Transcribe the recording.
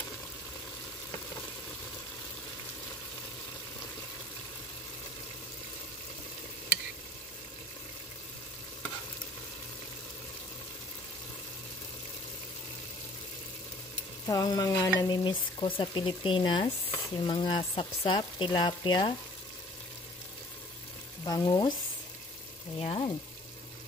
Ito ang mga namimiss ko sa Pilipinas, yung mga sapsap, tilapia, bangus. Ayan.